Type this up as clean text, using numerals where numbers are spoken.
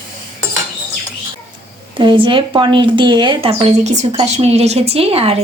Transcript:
তো এই যে পনির দিয়ে তারপরে যে কিছু কাশ্মীরি রেখেছি আর।